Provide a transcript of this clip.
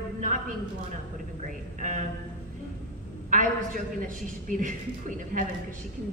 Not being blown up would have been great. I was joking that she should be the Queen of Heaven because she can.